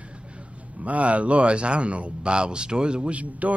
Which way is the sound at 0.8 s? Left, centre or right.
Right.